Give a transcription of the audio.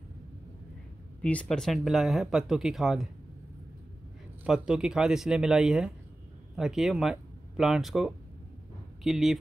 20% मिलाया है पत्तों की खाद। पत्तों की खाद इसलिए मिलाई है ताकि ये प्लांट्स को की लीफ।